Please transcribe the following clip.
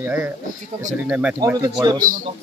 है, यसरी नै माथि माथि बढोस्।